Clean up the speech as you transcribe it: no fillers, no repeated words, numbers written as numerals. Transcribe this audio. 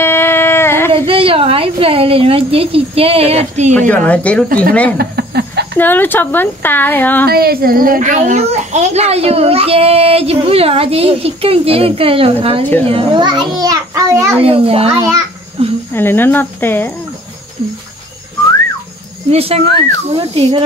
Để tôi giờ ai về liền mà chế chị chế thì. Có cho nó chế lúc gì nè. Nó lúc chọc vẫn ta rồi. Ai sợ là dù chế chị bố giờ chị căng chế cái rồi à đi. Là nó tệ. Mi sang á, nó thì cái.